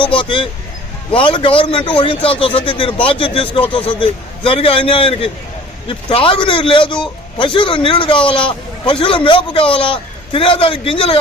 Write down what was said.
పోతే వాళ్ళు గవర్నమెంట్ వహించాల్సి వస్తుంది, దీని బాధ్యత తీసుకోవాల్సి వస్తుంది జరిగే అన్యాయానికి. ఈ త్రాగునీరు లేదు, పశువులు నీళ్లు కావాలా, పశువుల మేపు కావాలా, తినేదానికి గింజలు.